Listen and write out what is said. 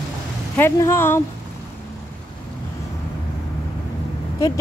Heading home. Good.